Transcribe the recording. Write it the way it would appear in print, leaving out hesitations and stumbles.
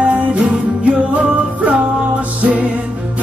In your flossing.